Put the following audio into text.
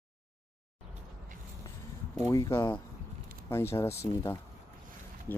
오이가 많이 자랐습니다.